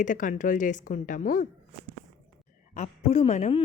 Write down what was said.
అయితే కంట్రోల్ చేసుకుంటామో అప్పుడు మనం.